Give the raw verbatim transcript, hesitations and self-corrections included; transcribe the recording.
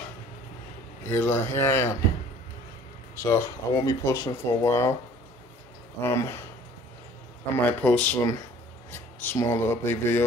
Here's uh, here I am. So I won't be posting for a while. Um, I might post some smaller update videos.